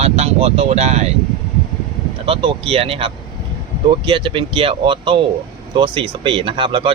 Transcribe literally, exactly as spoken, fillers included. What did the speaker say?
ารถตั้งออโต้ได้ แล้วก็ตัวเกียร์นี่ครับ ตัวเกียร์จะเป็นเกียร์ออโต้ตัว สี่ speed นะครับ แล้วก็